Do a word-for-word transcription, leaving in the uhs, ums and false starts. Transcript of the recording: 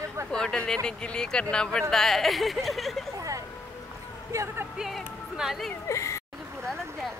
Photo लेने के लिए करना पड़ता है। क्या करती है सोनाली? मुझे बुरा लग जाएगा।